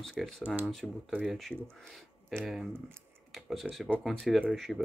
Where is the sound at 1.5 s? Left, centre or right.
Centre.